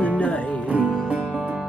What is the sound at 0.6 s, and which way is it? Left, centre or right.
Music, right.